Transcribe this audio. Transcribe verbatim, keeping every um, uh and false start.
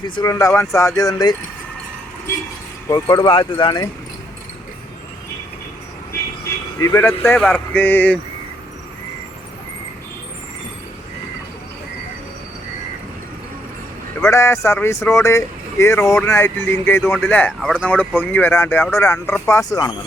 ഓഫീസുകൾ ഉണ്ടാവാൻ സാധ്യതയുണ്ട്. കോഴിക്കോട് ഭാഗത്ത് ഇതാണ് ഇവിടത്തെ വർക്ക്. ഇവിടെ സർവീസ് റോഡ് ഈ റോഡിനായിട്ട് ലിങ്ക് ചെയ്തുകൊണ്ടില്ലേ അവിടെ നിന്ന് അങ്ങോട്ട് പൊങ്ങി വരാണ്ട് അവിടെ ഒരു അണ്ടർപാസ് കാണുന്നുണ്ട്.